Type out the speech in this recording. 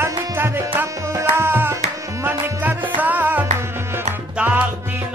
कर कपड़ा मन कर साबुन दाग।